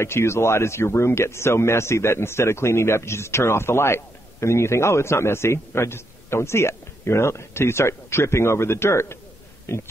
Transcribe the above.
Like to use a lot is your room gets so messy that instead of cleaning it up, you just turn off the light. And then you think, oh, it's not messy. I just don't see it, you know, till you start tripping over the dirt.